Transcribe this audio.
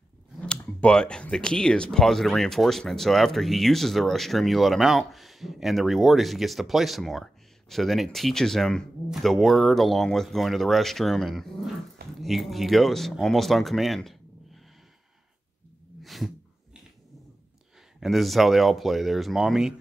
But the key is positive reinforcement. So after he uses the restroom, you let him out, and the reward is he gets to play some more. So then it teaches him the word along with going to the restroom, and he goes almost on command. And this is how they all play. There's mommy.